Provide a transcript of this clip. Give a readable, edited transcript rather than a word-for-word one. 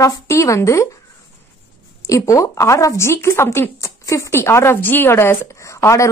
Of D வந்து இப்போ order of ஜிக்கு something 50, order of ஜியோட order.